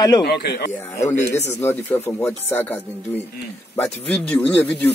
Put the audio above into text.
Hello. Okay. Yeah, only this is not different from what Sark has been doing. But video, in your video.